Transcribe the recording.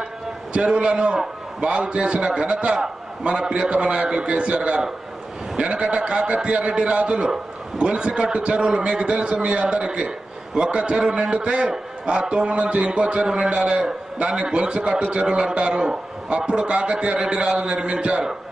చెరువులను బాగు చేసిన ఘనత మన ప్రియతమ నాయకులు కేసీఆర్ గారు. వెనకట కాకతీయ రెడ్డి రాజులు గొలుసుకట్టు చెరువులు మీకు తెలుసు మీ అందరికీ. ఒక్క చెరువు నిండితే ఆ తూము నుంచి ఇంకో చెరువు నిండాలి, దాన్ని గొలుసుకట్టు చెరువులు అంటారు. అప్పుడు కాకతీయ రెడ్డి రాజులు నిర్మించారు.